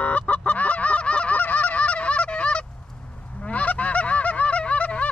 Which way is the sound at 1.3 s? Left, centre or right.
Left.